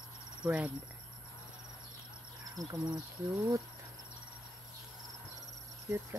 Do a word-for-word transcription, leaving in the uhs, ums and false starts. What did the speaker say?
Bread. Ang mga cute. Cute.